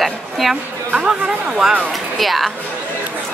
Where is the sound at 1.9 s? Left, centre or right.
Centre.